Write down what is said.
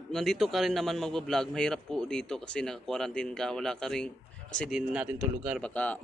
Nandito ka rin naman magbablog, mahirap po dito kasi naka-quarantine ka, wala ka rin, kasi din natin to lugar, baka.